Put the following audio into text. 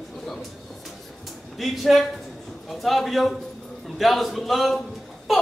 Let's go. D-Check, Otavio, from Dallas with Love.